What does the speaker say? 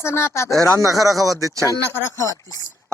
না তাদের রান্না করা খাবার দিচ্ছেন? রান্না করা খাবার দিচ্ছি।